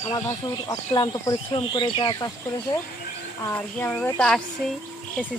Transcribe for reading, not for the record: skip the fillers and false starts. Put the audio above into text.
আমার ভাসুর অক্লান্ত পরিশ্রম করে এটা চাষ করেছে। আর গ্রামের বাড়িতে আসছি, সেচি।